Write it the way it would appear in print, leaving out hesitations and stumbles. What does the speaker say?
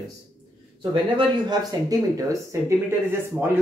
So whenever you have centimeters, centimeter is a small